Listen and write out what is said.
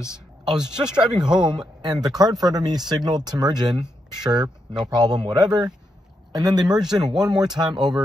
I was just driving home and the car in front of me signaled to merge in. Sure, no problem, whatever. And then they merged in one more time over.